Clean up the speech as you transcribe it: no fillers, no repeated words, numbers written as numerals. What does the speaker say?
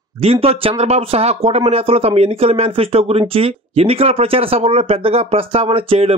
దీంతో చంద్రబాబు సహా కూటమి నేతలు తమ ఎన్నికల మేనిఫెస్టో గురించి ఎన్నికల ప్రచార సభల్లో పెద్దగా ప్రస్తావన చేయడం.